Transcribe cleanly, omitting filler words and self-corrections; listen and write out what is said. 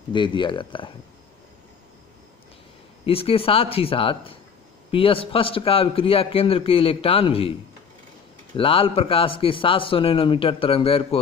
दे दिया जाता है। इसके साथ ही साथ PS first का अभिक्रिया केंद्र के इलेक्ट्रॉन भी लाल प्रकाश के 700 नैनोमीटर तरंगदैर्ध्य को